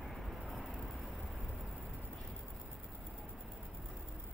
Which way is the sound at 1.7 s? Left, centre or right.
Right.